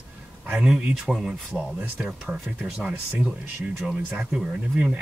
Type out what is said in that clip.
I knew each one went flawless. They're perfect. There's not a single issue. Drove exactly where. I never even